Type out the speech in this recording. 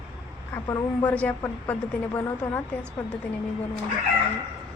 आपण उंबर ज्या पद्धतीने बनवतो ना त्याच पद्धतीने मी बनवून घेतलं आहे.